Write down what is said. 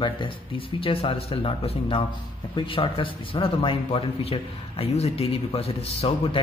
But these features are still not working. Now the quick shortcuts is one of my important feature. I use it daily because it is so good that.